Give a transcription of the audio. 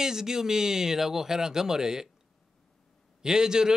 Give me라고 해라는 그 말이에요. 예절을.